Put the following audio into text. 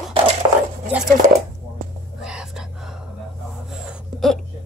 Oh, yes, we have to.